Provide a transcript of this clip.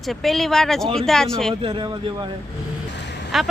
છે, પહેલી વાર જ લીધા છે. વધે રહેવા દેવા છે.